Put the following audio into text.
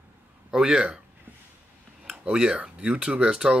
Oh yeah. Oh yeah. YouTube has told